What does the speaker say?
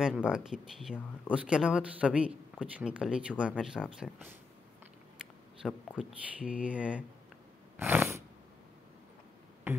बाकी थी यार। उसके अलावा तो सभी कुछ निकल ही चुका है मेरे हिसाब से, सब कुछ ही है।